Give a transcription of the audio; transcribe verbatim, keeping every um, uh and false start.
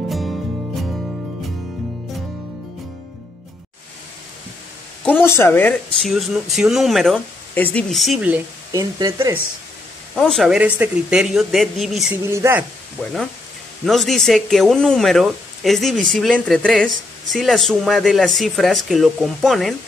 ¿Cómo saber si un, si un número es divisible entre tres? Vamos a ver este criterio de divisibilidad. Bueno, nos dice que un número es divisible entre tres si la suma de las cifras que lo componen